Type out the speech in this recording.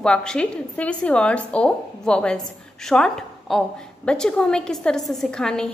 Worksheet CVC words O vowels short O. बच्चे को हमें किस तरह से सिखाने।